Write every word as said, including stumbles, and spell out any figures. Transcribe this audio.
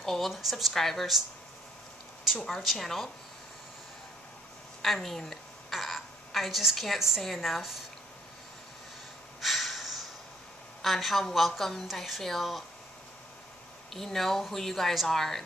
Old subscribers to our channel. I mean, I, I just can't say enough on how welcomed I feel. You know who you guys are.